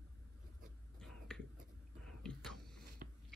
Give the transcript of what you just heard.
くりと。